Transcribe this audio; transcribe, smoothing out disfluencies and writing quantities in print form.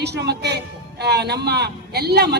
ಪರಿಶ್ರಮಕ್ಕೆ ನಮ್ಮ ಎಲ್ಲ.